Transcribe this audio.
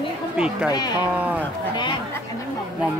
ปีกไก่ทอด หม่อม